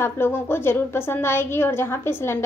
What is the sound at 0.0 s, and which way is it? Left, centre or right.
A woman's voice, left.